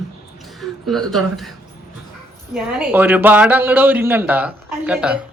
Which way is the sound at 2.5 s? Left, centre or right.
Centre.